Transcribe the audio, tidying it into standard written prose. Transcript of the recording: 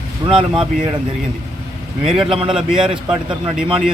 రుణాలు మాఫీ చేయడం జరిగింది. మేము ఏర్గట్ల మండల బీఆర్ఎస్ పార్టీ తరఫున డిమాండ్.